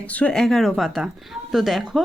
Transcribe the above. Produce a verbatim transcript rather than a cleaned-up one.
একশো এগারো পাতা। তো দেখো।